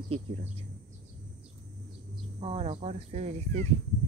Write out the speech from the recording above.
キュキュラちゃん。ゴロゴロスリスリ。